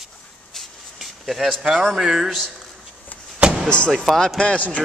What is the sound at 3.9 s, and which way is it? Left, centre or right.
Speech, centre.